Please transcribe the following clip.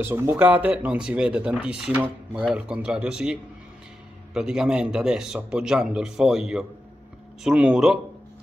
Sono bucate, non si vede tantissimo, magari al contrario sì. Praticamente adesso appoggiando il foglio sul muro.